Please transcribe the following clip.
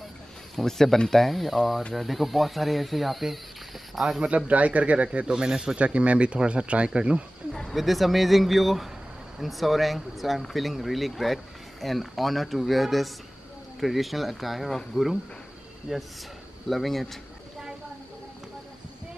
उससे बनता है। और देखो बहुत सारे ऐसे यहाँ पे आज मतलब ड्राई करके रखे, तो मैंने सोचा कि मैं भी थोड़ा सा ट्राई कर लूँ। With this amazing view in Soreng, so I am feeling really great and honored to wear this traditional attire of Gurung. Yes, loving it.